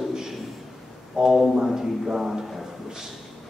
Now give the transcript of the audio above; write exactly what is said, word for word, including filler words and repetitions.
Almighty God, have mercy.